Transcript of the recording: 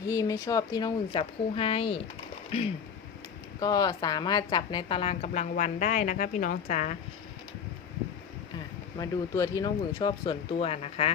ที่ไม่ชอบที่น้องหวึงจับคู่ให้ ก็สามารถจับในตารางกำลังวันได้นะคะ พี่น้องจ๋า มาดูตัวที่น้องหวึงชอบส่วนตัวนะคะ